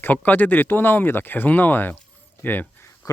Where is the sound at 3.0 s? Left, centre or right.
Left.